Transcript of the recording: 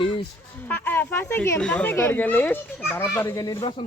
List. 10 তারিখে list, 12 তারিখে নির্বাচন।